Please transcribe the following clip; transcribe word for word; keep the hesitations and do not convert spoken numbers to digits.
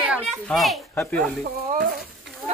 ହଁ, ହାପି ହୋଲି।